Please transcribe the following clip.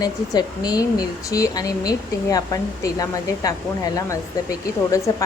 चटणी, मिरची आणि मीठ हे आपण तेलामध्ये टाकून ह्याला मस्तपैकी थोडंसं.